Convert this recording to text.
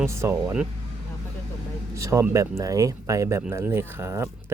องสอน เราก็จะส่งใบ ชอบแบบไหนไปแบบนั้นเลยครับ